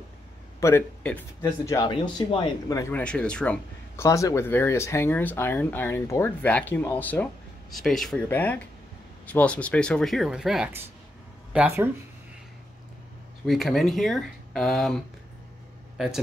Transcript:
But it does the job, and you'll see why when I show you this room. Closet with various hangers, iron, ironing board, vacuum also, space for your bag, as well as some space over here with racks. Bathroom. So we come in here. It's